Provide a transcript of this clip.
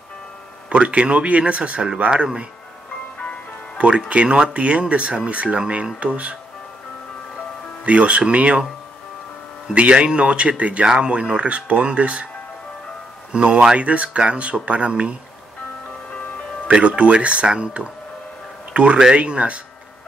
¿Por qué no vienes a salvarme? ¿Por qué no atiendes a mis lamentos? Dios mío, día y noche te llamo y no respondes. No hay descanso para mí. Pero tú eres santo, tú reinas.